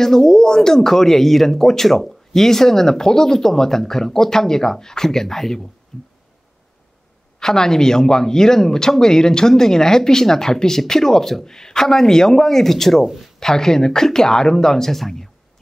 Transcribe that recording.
온든 거리에 이런 꽃으로, 이 세상에는 보도도 못한 그런 꽃향기가 함께 날리고, 하나님의 영광, 이런 천국에 이런 전등이나 햇빛이나 달빛이 필요가 없어요. 하나님의 영광의 빛으로 밝혀있는 그렇게 아름다운 세상이에요.